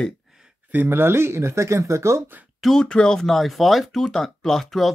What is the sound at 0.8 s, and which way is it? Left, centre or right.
Speech, right.